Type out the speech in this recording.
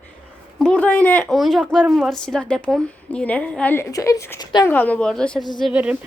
Burada yine oyuncaklarım var. Silah depom yine. Yani hepsi küçükten kalma bu arada. Size veririm.